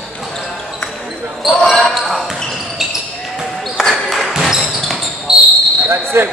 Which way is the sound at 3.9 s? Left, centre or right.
Centre.